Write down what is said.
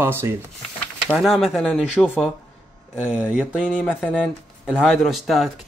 تفاصيل. فهنا مثلا نشوفه يعطيني مثلا ال hydrostatic.